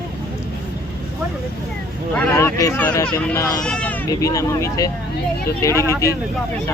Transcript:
લાલ કેસવાળા તેમના બેબીના મમ્મી છે, જો તેડી લીધી.